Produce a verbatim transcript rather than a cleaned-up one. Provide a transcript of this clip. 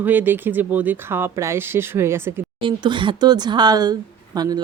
হয়ে দেখি যে বৌদির খাওয়া প্রায় শেষ হয়ে গেছে, কিন্তু এত ঝাল মানে।